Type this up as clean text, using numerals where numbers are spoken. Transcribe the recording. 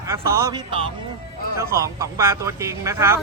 อาซอพี่ต๋องเจ้าของต๋องบาร์ตัวจริงนะครับ